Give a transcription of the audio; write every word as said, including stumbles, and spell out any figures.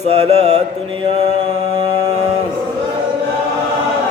সালাতুন ইয়া।